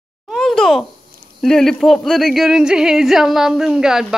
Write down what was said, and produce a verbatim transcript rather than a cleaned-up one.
Ne oldu? Lollipopları görünce heyecanlandın galiba.